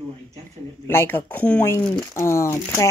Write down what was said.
Like a coin.